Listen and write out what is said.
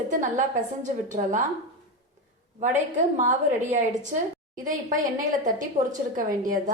சேர்த்து நல்லா பிசைஞ்சு விட்டுறலாம். வடைக்கு மாவு ரெடி ஆயிடுச்சு. இதை இப்போ எண்ணெயில் தட்டி பொரிச்செடுக்க வேண்டியதுதான்.